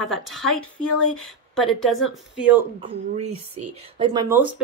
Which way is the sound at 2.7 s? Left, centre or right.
Right.